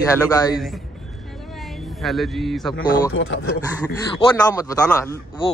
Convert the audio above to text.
Hello guys, hello जी सबको। वो नाम मत बताना, वो।